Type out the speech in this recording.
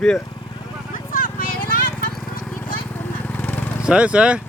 พี่ มันชอบไปเวลาทำธุรกิจเลยคุณน่ะ ใส่ใส่